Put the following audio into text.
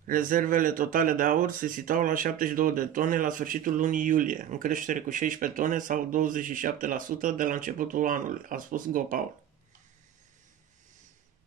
Rezervele totale de aur se situau la 72 de tone la sfârșitul lunii iulie, în creștere cu 16 tone sau 27% de la începutul anului, a spus Gopaul.